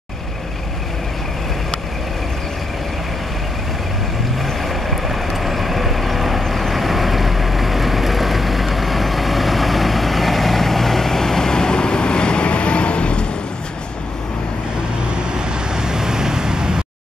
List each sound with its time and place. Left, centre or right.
4.4 s vehicle: centre; by 13.3 s left
15.3 s vehicle: right